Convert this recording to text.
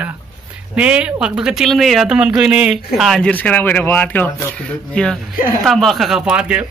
Nih waktu kecil nih ya temanku ini. Anjir, sekarang beda banget kok. Ya, tambah kakak banget ya.